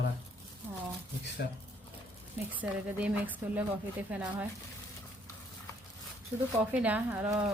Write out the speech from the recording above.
ও। Mixer. Mixer, এটা দিয়ে mix করলে কফিতে ফেনা হয়। শুধু কফি না, আরও।